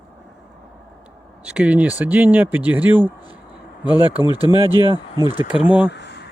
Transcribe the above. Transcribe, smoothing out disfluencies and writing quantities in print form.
Шкіряні сидіння, підігрів, велика мультимедіа, мультикермо.